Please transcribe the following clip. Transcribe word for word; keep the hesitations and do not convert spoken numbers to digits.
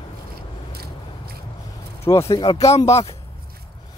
So I think I'll come back.